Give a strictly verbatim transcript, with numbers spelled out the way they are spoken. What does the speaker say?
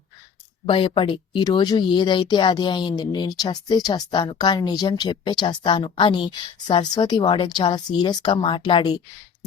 భయపడి. ఈరోజు ఏదైతే అదే అయింది. నేను చస్తే చస్తాను, కానీ నిజం చెప్పే చస్తాను అని సరస్వతి వార్డెన్ చాలా సీరియస్గా మాట్లాడి.